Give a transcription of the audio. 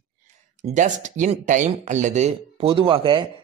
Just in time அல்லது பொதுவாக.